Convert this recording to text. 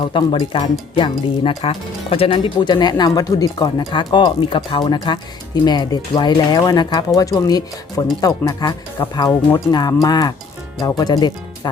ต้องบริการอย่างดีนะคะ เพราะฉะนั้นพี่ปูจะแนะนำวัตถุดิบก่อนนะคะ ก็มีกะเพรานะคะ ที่แม่เด็ดไว้แล้วนะคะ เพราะว่าช่วงนี้ฝนตกนะคะกะเพรางดงามมาก เราก็จะเด็ดใส่